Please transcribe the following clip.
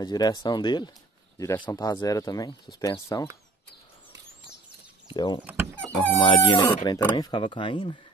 A direção dele, a direção tá zero também, suspensão. Deu uma arrumadinha naquele trem também, ficava caindo.